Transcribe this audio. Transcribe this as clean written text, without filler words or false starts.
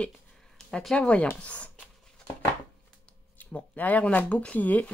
La clairvoyance. Bon, derrière, on a le bouclier.